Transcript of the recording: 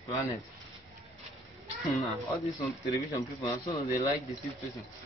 Planet. Una, all this on television people, na so they like deceive person.